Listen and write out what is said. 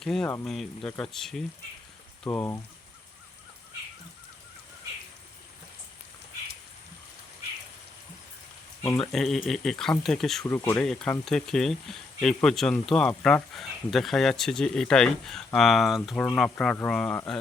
আমি দেখাচ্ছি। তো এখান থেকে শুরু করে এখান থেকে এই পর্যন্ত আপনার দেখা যাচ্ছে যে এটাই ধরুন আপনার।